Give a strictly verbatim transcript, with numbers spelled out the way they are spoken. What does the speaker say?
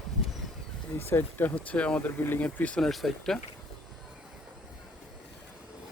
এই সাইডটা হচ্ছে আমাদের বিল্ডিংয়ের পিছনের সাইডটা।